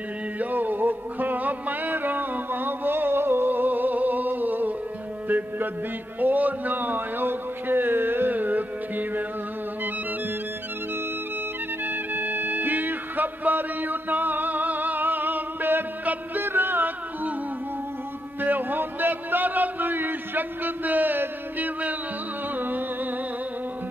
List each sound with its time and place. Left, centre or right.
0.4 s music: right
6.1 s a man's voice: right
11.8 s music: right
18.4 s a sound: right
22.6 s music: right